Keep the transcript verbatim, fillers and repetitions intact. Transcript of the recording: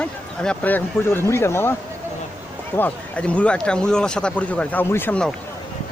আমি আপনার এখন পরিচয় করি। মুড়ি কার মামা তোমার? এই যে মুড়ি, একটা মুড়িওয়ালার সাথে পরিচয় করি। তাও মুড়ি সামনাও।